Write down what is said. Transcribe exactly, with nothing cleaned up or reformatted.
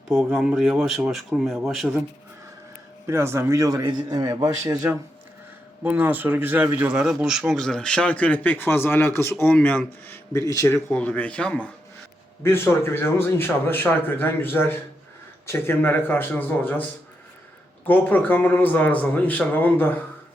Programları yavaş yavaş kurmaya başladım. Birazdan videoları editlemeye başlayacağım. Bundan sonra güzel videolarda buluşmak üzere. Şarköy'le pek fazla alakası olmayan bir içerik oldu belki ama bir sonraki videomuz inşallah Şarköy'den güzel çekimlerle karşınızda olacağız. GoPro kameramız da arızalı. İnşallah onu da.